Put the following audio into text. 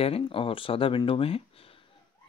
और सादा विंडो में है।